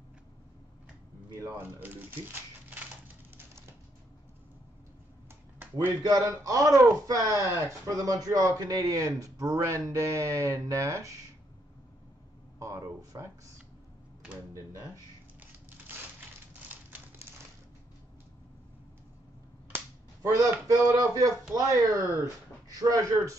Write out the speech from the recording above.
Milan Lucic. We've got an Autofax for the Montreal Canadiens, Brendan Nash. Autofax, Brendan Nash. For the Philadelphia Flyers, Treasured